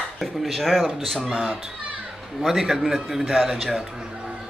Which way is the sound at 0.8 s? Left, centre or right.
Centre.